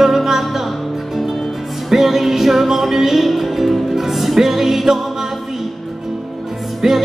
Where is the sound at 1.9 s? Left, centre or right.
Centre.